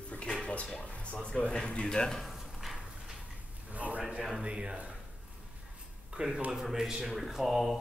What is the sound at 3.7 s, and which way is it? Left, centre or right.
Speech, right.